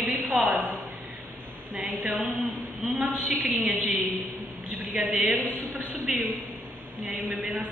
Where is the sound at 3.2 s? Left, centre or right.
Right.